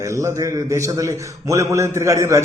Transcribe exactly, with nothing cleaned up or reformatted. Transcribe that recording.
ಎಲ್ಲ ದೇ- ದೇಶದಲ್ಲಿ ಮೂಲೆ ಮೂಲೆ ತಿರುಗಾಡಿದ್ದೀನಿ.